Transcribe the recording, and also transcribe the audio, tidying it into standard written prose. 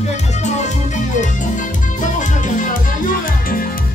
En Estados Unidos. Vamos a cantar, ¿me ayudan?